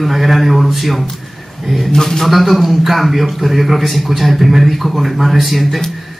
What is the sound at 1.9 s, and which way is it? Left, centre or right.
Speech, centre.